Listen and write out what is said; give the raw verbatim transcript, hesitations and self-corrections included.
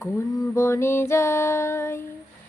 কোন বনে যাই।